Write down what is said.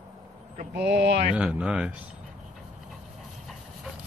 Good boy. Yeah, nice.